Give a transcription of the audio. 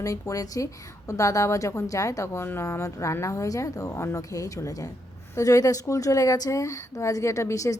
করেছি। ও দাদা আবার যখন যায় তখন আমার রান্না হয়ে যায়, তো অন্ন খেয়েই চলে যায়। তো জয়িতা স্কুল চলে গেছে। তো আজকে একটা বিশেষ।